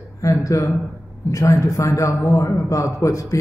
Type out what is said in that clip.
And I'm trying to find out more about what's